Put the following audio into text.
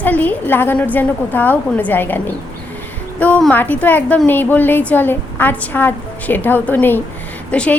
লাগানোর যেন কোথাও কোনো জায়গা নেই। তো মাটি তো একদম নেই বললেই চলে, আর ছাদ সেটাও তো নেই। তো সেই